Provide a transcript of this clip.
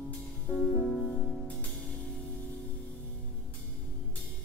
(no speech)